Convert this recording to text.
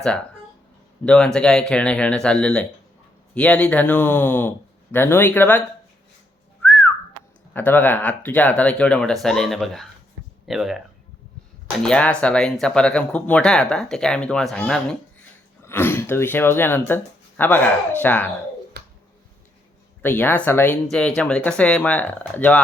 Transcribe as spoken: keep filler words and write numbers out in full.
चा दोघांचं काय खेळणं खेळणं चाललेलं आहे. ही आली धनू. धनू, इकडे बघ. आता बघा, आत तुझ्या हाताला केवढ्या मोठ्या सलाईन आहे बघा, हे बघा. आणि या सलाईनचा पराक्रम खूप मोठा आहे. आता ते काय आम्ही तुम्हाला सांगणार नाही, तो विषय बघूया नंतर. हा बघा शान. तर या सलाईनच्या याच्यामध्ये कसं आहे, मा जेव्हा.